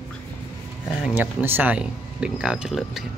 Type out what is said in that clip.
Hàng Nhật nó xài đỉnh cao chất lượng thiệt.